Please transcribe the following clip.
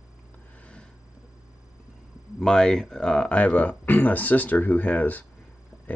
I have a sister who has